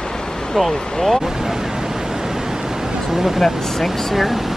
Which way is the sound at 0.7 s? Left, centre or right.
Left.